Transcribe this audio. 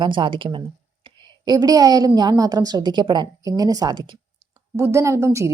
സാധിക്കുമെന്ന്. എവിടെയായാലും ഞാൻ മാത്രം ശ്രദ്ധിക്കപ്പെടാൻ എങ്ങനെ സാധിക്കും? ബുദ്ധൻ അല്പം.